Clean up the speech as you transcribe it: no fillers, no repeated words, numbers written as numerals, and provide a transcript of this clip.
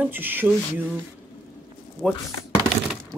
I'm going to show you what.